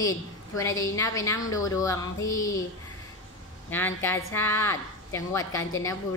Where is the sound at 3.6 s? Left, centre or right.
Centre.